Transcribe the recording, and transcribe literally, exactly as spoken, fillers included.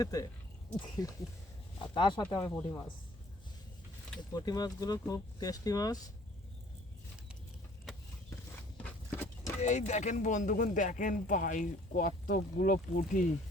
আর তার সাথে হবে পুঁটি মাছ। এই পুঁটি মাছগুলো খুব টেস্টি মাছ। এই দেখেন বন্ধুগণ, দেখেন ভাই কতগুলো পুঁটি।